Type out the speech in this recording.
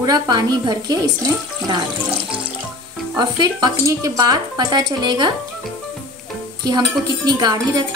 पूरा पानी भर के इसमें डाल देंगे और फिर पकने के बाद पता चलेगा कि हमको कितनी गाढ़ी रखनी।